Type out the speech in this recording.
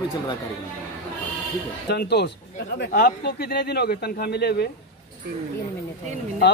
चल रहा है कार्यक्रम, ठीक है। संतोष, आपको कितने दिन हो गए तनख्वाह मिले हुए? 3 महीने।